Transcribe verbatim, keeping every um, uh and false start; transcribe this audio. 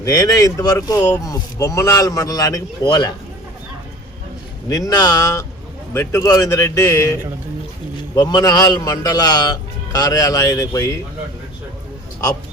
నేనే ఇంతవరకు బొమ్మనహాల్ మండలానికి పోలే. నిన్న మెట్టు గోవిందరెడ్డి బొమ్మనహాల్ మండల కార్యాలయానికి పోయి.